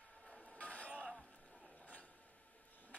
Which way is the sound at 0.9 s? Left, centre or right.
Right.